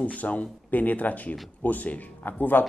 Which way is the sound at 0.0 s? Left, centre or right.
Left.